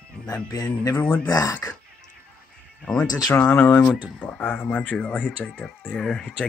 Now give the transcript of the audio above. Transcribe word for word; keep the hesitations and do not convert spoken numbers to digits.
And I've been, never went back. I went to Toronto, I went to uh, Montreal, hitchhiked up there, hitchhiked.